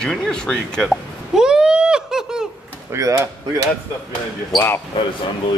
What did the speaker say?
Juniors for you, kid. Woo! Look at that. Look at that stuff behind you. Wow. That is unbelievable.